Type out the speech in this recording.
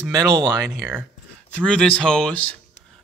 Metal line here through this hose.